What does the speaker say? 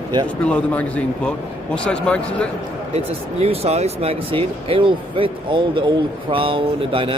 Just below the magazine port. What size mags is it? It's a new size magazine. It will fit all the old Crown and Dynamic.